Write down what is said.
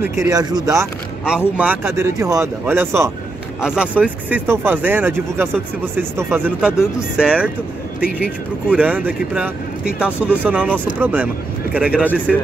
E querer ajudar a arrumar a cadeira de roda. Olha só, as ações que vocês estão fazendo, a divulgação que vocês estão fazendo tá dando certo. Tem gente procurando aqui pra tentar solucionar o nosso problema. Eu quero agradecer.